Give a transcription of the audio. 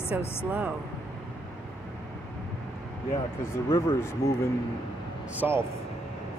So slow. Yeah, because the river's moving south.